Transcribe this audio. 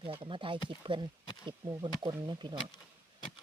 เทื่อก็มาถ่ายคลิปเพิ่นคลิปหมู่เพิ่นกลแม่พี่น้อง